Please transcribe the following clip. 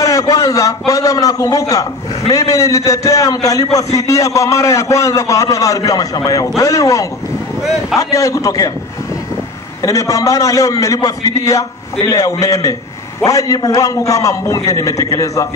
Ya kwanza mnakumbuka mimi nilitetea mkalipwa fidia kwa mara ya kwanza kwa watu wanaoharibiwa mashamba yao. Kweli uongo? Haijawahi kutokea. Nimepambana, leo mmelipwa fidia ile ya umeme. Wajibu wangu kama mbunge nimetekeleza.